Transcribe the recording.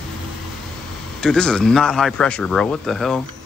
Dude, this is not high pressure, bro. What the hell?